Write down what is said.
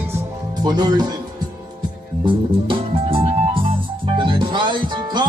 For no reason. Then I try to come.